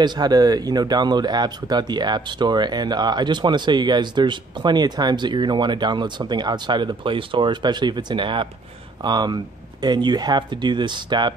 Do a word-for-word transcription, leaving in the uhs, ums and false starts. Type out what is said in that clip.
Guys how to you know download apps without the App Store, and uh, I just want to say, you guys, there's plenty of times that you're going to want to download something outside of the Play Store, especially if it's an app, um, and you have to do this step.